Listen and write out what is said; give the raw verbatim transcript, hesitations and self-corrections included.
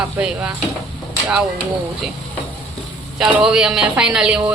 ભાઈ વાહ, આવું હોવું છે. ચાલો, હવે અમે ફાઇનલી.